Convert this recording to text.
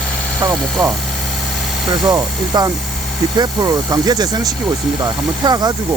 차가 못 가. 그래서 일단 DPF를 강제 재생시키고 있습니다. 한번 태워가지고.